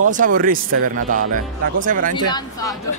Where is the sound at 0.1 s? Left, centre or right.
Right.